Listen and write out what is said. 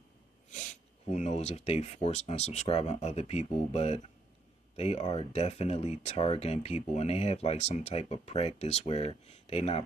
Who knows if they force unsubscribing other people, but they are definitely targeting people, and they have like some type of practice where they not